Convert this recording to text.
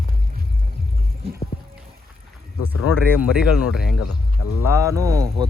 ದೋಸ್ತರು ನೋಡ್ರಿ, ಮರಿಗಳು ನೋಡ್ರಿ ಹೆಂಗದ ಎಲ್ಲಾನು. ಹೋದ.